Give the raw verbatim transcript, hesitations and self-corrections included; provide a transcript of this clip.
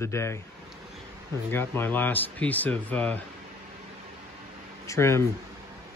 The day. I got my last piece of uh, trim.